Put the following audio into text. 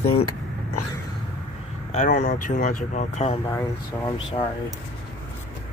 Think. I don't know too much about combines, so I'm sorry.